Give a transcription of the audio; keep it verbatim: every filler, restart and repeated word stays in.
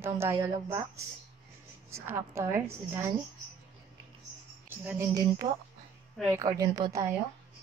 Itong dialog box. Sa actor, si Dan. Ganun din po. Record din po tayo.